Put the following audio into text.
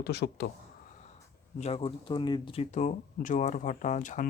সুপ্ত। জাগরিত, নিদ্রিত, জোয়ার ভাটা, ঝানু।